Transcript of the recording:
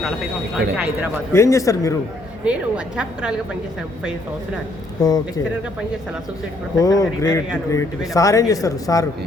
40 సంవత్సరాల నుంచి హైదరాబాద్. ఏం చేస్తారు మీరు? నేను అధ్యాపకురాలుగా పనిచేశాను 35 సంవత్సరాలు. లెక్చరర్గా పనిచేస్తాను, associate professor. Great great. Sir ఏం చేస్తారు సారు?